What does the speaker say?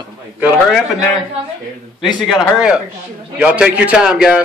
Gotta hurry up in there. Lisa, you gotta hurry up. Y'all take your time, guys.